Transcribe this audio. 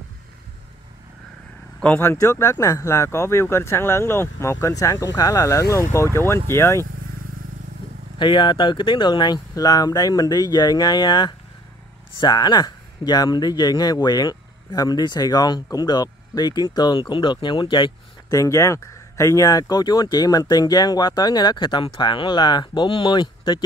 Còn phần trước đất nè là có view kênh sáng lớn luôn, một kênh sáng cũng khá là lớn luôn cô chú anh chị ơi. Thì từ cái tuyến đường này là đây mình đi về ngay xã nè, giờ mình đi về ngay huyện, rồi mình đi Sài Gòn cũng được, đi Kiến Tường cũng được nha quý anh chị. Tiền Giang thì nhà cô chú anh chị mình Tiền Giang qua tới ngay đất thì tầm khoảng là 40 tới.